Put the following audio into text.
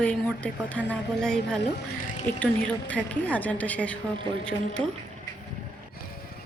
এই মুহূর্তে কথা না বলাই ভালো, একটু নীরব থাকি আজানটা শেষ হওয়া পর্যন্ত।